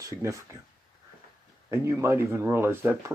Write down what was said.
Significant. And you might even realize that